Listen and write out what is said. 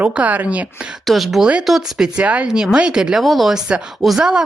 Перукарні. Тож були тут спеціальні мийки для волосся, у залах.